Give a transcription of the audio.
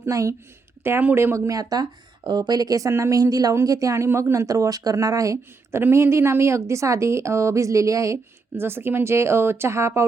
नाही. त्यामुळे मग मी आता पहिले केसांना मेहंदी लावून घेते आणि मग नंतर वॉश करणार आहे. तर मेहंदी ना मी अगदी साधी भिजलेली आहे, जसं की म्हणजे चहा.